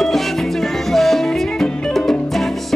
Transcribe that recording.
It's too late. Touch.